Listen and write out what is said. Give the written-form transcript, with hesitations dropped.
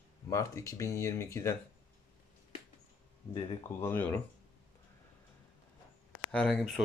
Mart 2022'den beri kullanıyorum. Herhangi bir sorun.